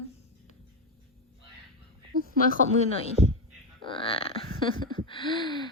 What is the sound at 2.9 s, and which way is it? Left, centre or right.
Speech, centre.